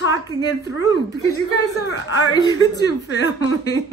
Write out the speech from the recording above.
Talking it through because you guys are our YouTube family.